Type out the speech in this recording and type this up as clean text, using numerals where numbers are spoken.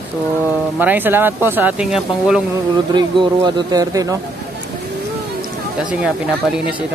So maraming salamat po sa ating Pangulong Rodrigo Roa Duterte, no? Kasi nga pinapalinis ito.